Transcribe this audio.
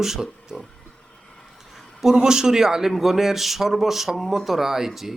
সত্য। পূর্বসূরি আলেমগণের সর্বসম্মত রায় যে।